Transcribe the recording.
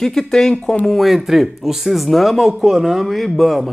Que tem em comum entre o Sisnama, o Conama e o Ibama?